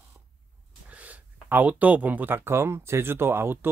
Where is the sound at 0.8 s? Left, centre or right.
Centre; by 3.5 s right.